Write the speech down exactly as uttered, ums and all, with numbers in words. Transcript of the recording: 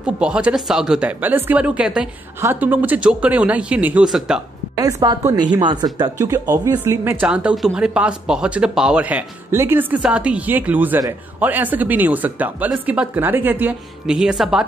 वो बहुत ज्यादा शॉक्ड होता है। वेल इसके बाद वो कहता है हाँ तुम लोग मुझे जोक कर रहे हो ना, ये नहीं हो सकता, मैं इस बात को नहीं मान सकता क्योंकि ऑब्वियसली मैं जानता हूँ तुम्हारे पास बहुत ज्यादा पावर है, लेकिन इसके साथ ही ये एक लूजर है और ऐसा कभी नहीं हो सकता। वेल इसके बाद कनाडे कहती है नहीं ऐसा बात।